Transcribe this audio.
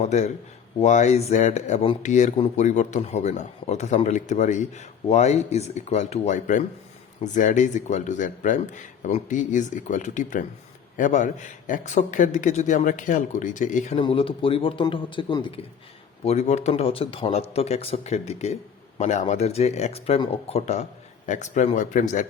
আমাদের Y, Z এবং টি এর কোনো পরিবর্তন হবে না। অর্থাৎ আমরা লিখতে পারি y is equal to y prime, z is equal to z prime এবং t is equal to t prime। এবার এক্স অক্ষের দিকে যদি আমরা খেয়াল করি যে এখানে মূলত পরিবর্তনটা হচ্ছে কোন দিকে? পরিবর্তনটা হচ্ছে ধনাত্মক এক্স অক্ষের দিকে, মানে আমাদের যে x prime অক্ষটা, x prime, y prime, z।